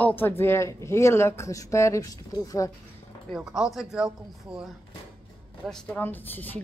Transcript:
Altijd weer heerlijk spareribs te proeven. Ben je ook altijd welkom voor restaurant het.